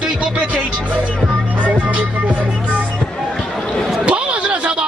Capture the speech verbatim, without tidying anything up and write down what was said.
Incompetente. Palmas nessa.